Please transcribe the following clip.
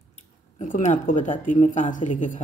देखो मैं आपको बताती हूँ मैं कहाँ से लेके खा।